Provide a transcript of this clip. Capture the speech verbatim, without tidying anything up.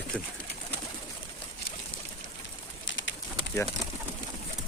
Gel.